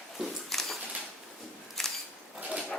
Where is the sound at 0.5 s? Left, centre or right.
Centre.